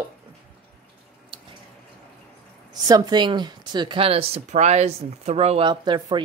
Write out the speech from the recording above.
Something to kind of surprise and throw out there for